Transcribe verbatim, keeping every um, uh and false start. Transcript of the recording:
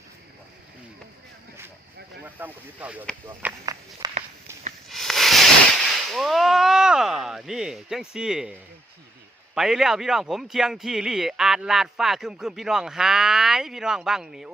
มาตั้มกับยึดเก่าเดียวตัว โอ้ นี่จังซี่ ไปแล้วพี่น้องผมเที่ยงที่ลี่อาจลาดฟ้าคึมคึมพี่น้องหายพี่น้องบ้างนี่。